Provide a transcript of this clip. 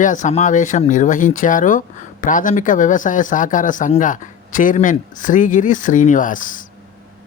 సమావేశం నిర్వహించారు ప్రాథమిక వ్యవసాయ సహకార సంఘ చైర్మన్ శ్రీగిరి శ్రీనివాస్.